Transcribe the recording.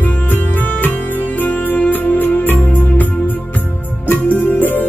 (no speech)